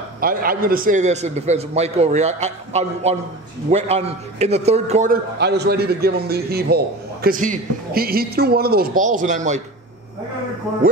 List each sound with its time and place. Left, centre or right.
0.2 s a man's voice: right